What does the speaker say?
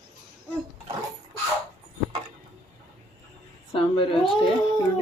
ಸಾಂಬಾರು ಅಷ್ಟೇ ನೋಡಿ.